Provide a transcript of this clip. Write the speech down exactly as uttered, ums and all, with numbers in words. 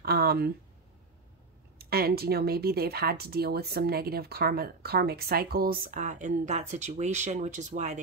Um, and, you know, maybe they've had to deal with some negative karma, karmic cycles uh, in that situation, which is why they